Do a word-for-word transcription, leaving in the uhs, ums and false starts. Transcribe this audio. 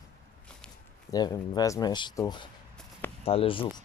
Nie wiem, wezmę jeszcze tą talerzówkę.